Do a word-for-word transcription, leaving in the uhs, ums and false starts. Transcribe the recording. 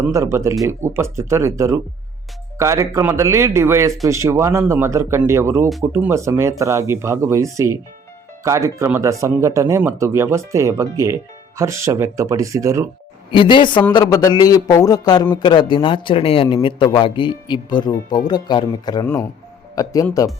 ಸಂದರ್ಭದಲ್ಲಿ ಉಪಸ್ಥಿತರಿದ್ದರು. ಕಾರ್ಯಕ್ರಮದಲ್ಲಿ ಡಿವೈಎಸ್ಪಿ ಶಿವಾನಂದ ಮದರ್ಕಂಡಿಯವರು ಕುಟುಂಬ ಸಮೇತರಾಗಿ ಭಾಗವಹಿಸಿ ಕಾರ್ಯಕ್ರಮದ ಸಂಘಟನೆ ಮತ್ತು ವ್ಯವಸ್ಥೆಯ ಬಗ್ಗೆ ಹರ್ಷ ವ್ಯಕ್ತಪಡಿಸಿದರು. ಇದೇ ಸಂದರ್ಭದಲ್ಲಿ ಪೌರ ಕಾರ್ಮಿಕರ ದಿನಾಚರಣೆಯ ನಿಮಿತ್ತವಾಗಿ ಇಬ್ಬರು ಪೌರ ಕಾರ್ಮಿಕರನ್ನು ಅತ್ಯಂತ.